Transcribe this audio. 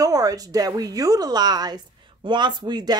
Storage that we utilized once we